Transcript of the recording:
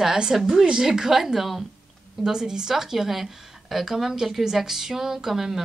Ça bouge quoi dans cette histoire, qu'il y aurait quand même quelques actions, quand même.